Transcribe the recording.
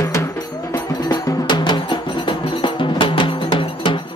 (no speech)